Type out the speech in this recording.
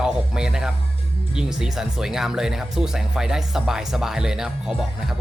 6 เมตรนะครับ ยิ่งสีสันสวยงามเลยนะครับ สู้แสงไฟได้สบายๆเลยนะครับ ขอบอกนะครับ